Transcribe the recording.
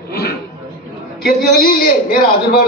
KP ओलीले मेरा हजुरबाउलाई।